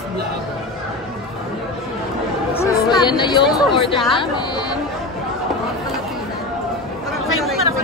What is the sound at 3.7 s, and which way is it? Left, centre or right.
Speech, centre.